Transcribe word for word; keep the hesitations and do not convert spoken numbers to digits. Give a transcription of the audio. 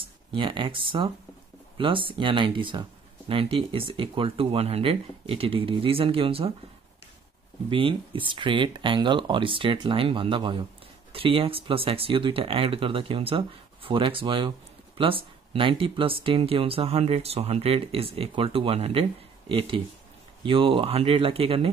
यहाँ एक्स छ प्लस यहाँ नाइन्टी छ ninety is equal to one hundred eighty degree reason के हुन्छ being straight angle or straight line भन्दा भयो three x plus x यो दुइटा एड गर्दा के हुन्छ फोर एक्स भयो plus ninety plus ten के हुन्छ hundred so hundred is equal to one hundred eighty यो हन्ड्रेडलाई के गर्ने?